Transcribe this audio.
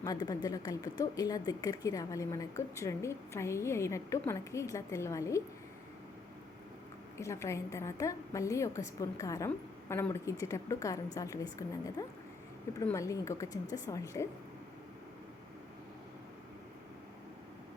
మధ్య మధ్యలో కలుపుతూ ఇలా దగ్గరికి రావాలి మనకు. చూడండి, ఫ్రై అయినట్టు మనకి ఇలా తెలవాలి. ఇలా ఫ్రై అయిన తర్వాత మళ్ళీ ఒక స్పూన్ కారం, మనం ఉడికించేటప్పుడు కారం సాల్ట్ వేసుకున్నాం కదా, ఇప్పుడు మళ్ళీ ఇంకొక చెంచా సాల్ట్.